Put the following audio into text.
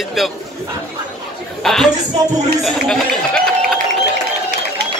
Applaudissements pour lui, s'il vous plaît.